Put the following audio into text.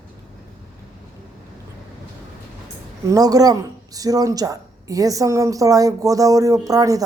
नगरम सिरोंचा हे संगमस्थळ आहे गोदावरी व प्राणहिता.